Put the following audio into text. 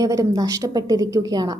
നഷ്ടപ്പെട്ടിരിക്കുകയാണ്.